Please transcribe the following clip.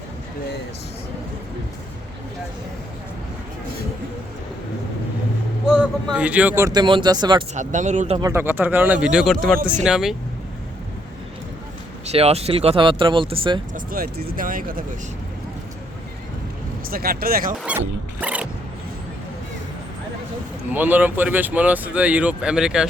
Video করতে মন চাচ্ছে, বাট সাদ্দামের উল্টাপাল্টা কথার কারণে ভিডিও করতে পারতেছি না আমি। সে অশ্লীল কথাবার্তা বলতেছে। তুই যদি আমার কথা কইস, আচ্ছা কার্ডটা দেখাও। মনোরম পরিবেশ, মনে হচ্ছে যে ইউরোপ আমেরিকা।